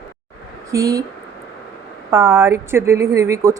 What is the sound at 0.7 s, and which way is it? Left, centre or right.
Speech, centre.